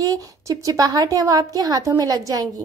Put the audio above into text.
चिपचिपाहट है वो आपके हाथों में लग जाएंगी।